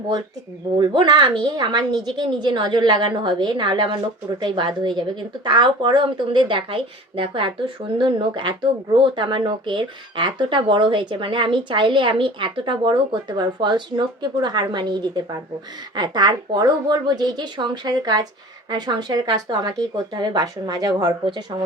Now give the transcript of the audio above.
বলবো না আমি, আমার নিজেকে নিজে নজর লাগানো হবে, নাহলে আমার নখ পুরোটাই বাদ হয়ে যাবে। কিন্তু তারপরেও আমি তোমাদের দেখাই, দেখো এত সুন্দর নখ, এত গ্রোথ আমার নখের, এতটা বড় হয়েছে। মানে আমি চাইলে আমি এতটা বড়ও করতে পারবো, ফলস নখকে পুরো হার মানিয়ে দিতে পারবো। হ্যাঁ, তারপরেও বলবো যে এই যে সংসারের কাজ, সংসারের কাজ তো আমাকেই করতে হবে, বাসন মাজা, ঘর পোছা, সমস্ত।